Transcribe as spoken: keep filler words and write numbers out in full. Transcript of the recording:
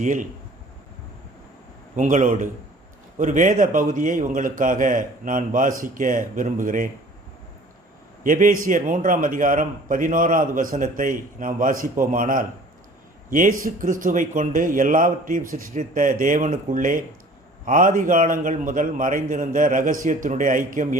உங்களோடு ஒரு வேத பகுதியை உங்களுக்காக நான் வாசிக்க விரும்புகிறேன். எபேசியர் மூன்றாம் அதிகாரம் பதினோராவது வசனத்தை நாம் வாசிப்போமானால், இயேசு கிறிஸ்துவை கொண்டு எல்லாவற்றையும் சிருஷ்டித்த தேவனுக்குள்ளே ஆதிகாலங்கள் முதல் மறைந்திருந்த இரகசியத்தினுடைய ஐக்கியம்.